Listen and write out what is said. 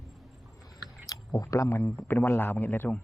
โอ้ ปล้ำกันเป็นวันหลาวเหมือนกันเลยลุง